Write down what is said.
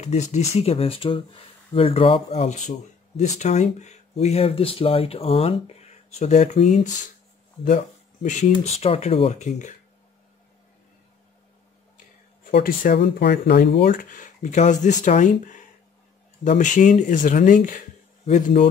This DC capacitor will drop also. This time we have this light on, so that means the machine started working. 47.9 volt, because this time the machine is running with no